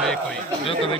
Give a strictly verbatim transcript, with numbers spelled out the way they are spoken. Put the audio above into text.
कोई।